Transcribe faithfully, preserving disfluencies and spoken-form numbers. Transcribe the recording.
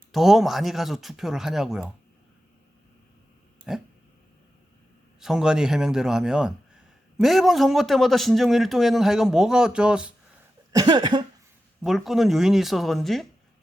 더 많이 가서 투표를 하냐고요. 예? 선관위 해명대로 하면 매번 선거 때마다 신정민 일동에는 하여간 뭐가 저 뭘 끄는 요인이 있어서인지.